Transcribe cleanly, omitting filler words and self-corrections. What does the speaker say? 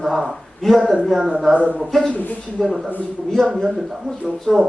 미하다 미하나 나를 뭐 객치면 객친 대로 딴 것이 있고 미한 미한 대로 딴 것이 없어.